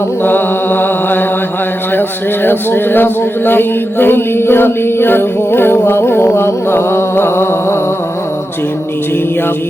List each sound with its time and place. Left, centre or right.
0.2 s mantra: left
2.0 s a man's voice: left